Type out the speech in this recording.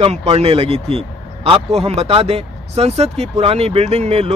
कम पड़ने लगी थी। आपको हम बता दें, संसद की पुरानी बिल्डिंग में।